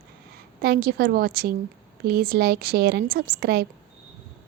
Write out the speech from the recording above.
Thank you for watching. Please like, share and subscribe.